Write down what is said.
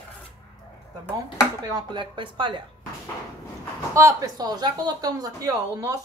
Tá bom? Deixa eu pegar uma colher aqui pra espalhar. Ó, pessoal, já colocamos aqui, ó, o nosso